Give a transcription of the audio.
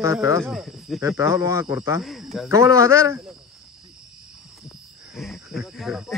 Ese pedazo lo van a cortar. ¿Cómo lo vas a hacer?